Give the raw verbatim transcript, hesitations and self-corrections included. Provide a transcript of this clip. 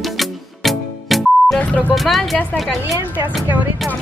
Nuestro comal ya está caliente, así que ahorita vamos.